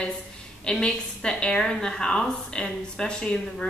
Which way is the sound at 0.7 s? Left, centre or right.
Centre.